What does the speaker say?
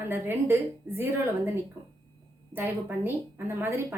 அந்த 2 ஜீரோவில் வந்து நிற்கும். தயவு பண்ணி அந்த மாதிரி.